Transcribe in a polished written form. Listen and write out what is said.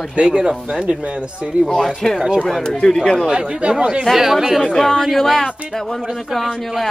They get offended, man. The city when you ask for ketchup on your Dude, you got to like. That one's going to crawl on your lap. That one's going to crawl on your lap.